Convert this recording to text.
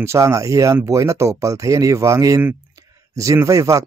Chungchangah hian buaina tawh palh thei a nih vangin zin vei vak.